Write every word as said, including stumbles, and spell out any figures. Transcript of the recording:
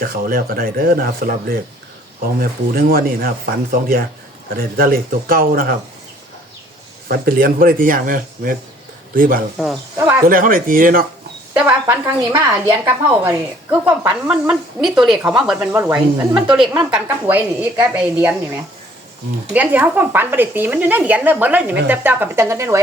จะเขาแล้วก็ได้เด้อนะครับสำหรับเลขของแม่ปูในงวดนี้นะครับ ฝันสองเทียก็ได้แต่เลขตัวเก่านะครับ ฝันเป็นเหรียญบ่ได้ตียากแม่แม่ตุ้ยบาท แต่ว่า ตัวแรกเขาได้ตีเลยเนาะ แต่ว่าฝันครั้งนี้มาเหรียญกับเฮาบัดนี้คือความฝันมันมันมีตัวเลขเข้ามาเหมือนมันบ่รวยมันมันตัวเลขมันนำกันกับหวยนี่อีกกับไอ้เหรียญนี่แหม อืม เหรียญที่เฮาความฝันบ่ได้ตีมันอยู่ในเหรียญเลยหมดเลยนี่แหมแต่เจ้าก็ไปแต่เงินในหวย